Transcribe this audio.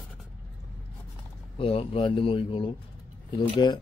Brand നോക്കിക്കോളൂ. ഇതൊക്കെ.